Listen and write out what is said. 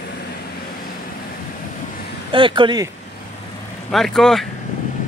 Eccoli! Marco!